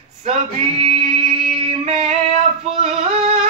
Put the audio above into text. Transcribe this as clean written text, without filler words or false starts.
सभी में।